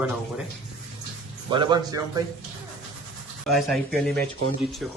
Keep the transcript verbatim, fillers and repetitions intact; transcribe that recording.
બનાવવું પડે, બરાબર શિવમભાઈ? ગાઈસ, આઈપીએલની મેચ કોણ જીતશે?